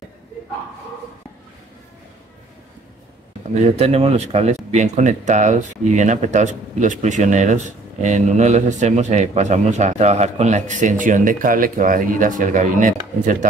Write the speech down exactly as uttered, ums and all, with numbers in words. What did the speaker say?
Cuando ya tenemos los cables bien conectados y bien apretados los prisioneros, en uno de los extremos eh, pasamos a trabajar con la extensión de cable que va a ir hacia el gabinete. Insertamos